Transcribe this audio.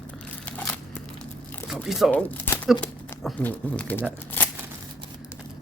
ซองที่สองอึ๊บ เห็นแล้ว